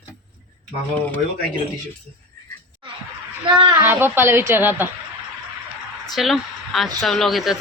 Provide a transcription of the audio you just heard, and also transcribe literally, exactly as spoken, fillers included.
बाबा बाबा, हे बघ काय केलं टी शर्टचं. हा, पप्पाला विचार आता. चलो, आजचा व्लॉग इथं.